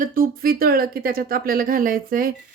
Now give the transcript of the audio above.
तूप वितळलं की त्याच्यात आपल्याला घालायचं आहे.